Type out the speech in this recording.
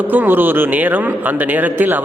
ஒரு ஒரு நேரம், அந்த நேரத்தில்.